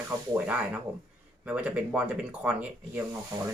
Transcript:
เขาป่วยได้นะผม ไม่ว่าจะเป็นบอลจะเป็นคอนเงี้ยเฮียงอคอแล้ว